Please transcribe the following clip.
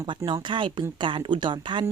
งหวัดหนองคาย บึงกาฬ อุดรธานี